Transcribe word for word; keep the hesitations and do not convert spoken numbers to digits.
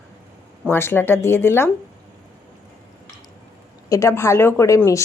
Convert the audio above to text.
মশলাটা দিয়ে দিলাম। এটা ভালো করে মিশিয়ে।